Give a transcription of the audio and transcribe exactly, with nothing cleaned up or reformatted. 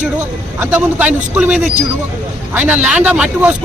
ఇచ్చాడు. అంతకుముందుకు ఆయన స్కూల్ మీద ఇచ్చాడు. ఆయన ల్యాండ్ మట్టి పోసుకు.